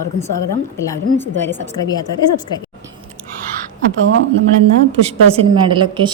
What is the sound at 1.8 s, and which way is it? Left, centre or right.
Speech, centre.